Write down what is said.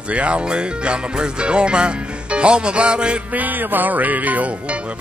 The alley, got no place to go now. Home about ain't me and my radio.